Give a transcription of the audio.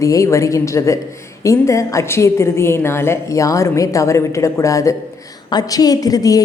வருகின்றது. இந்த அட்சய திருதியை நாளை யாருமே தவற விட்டுடக்கூடாது. அட்சய திருதியை.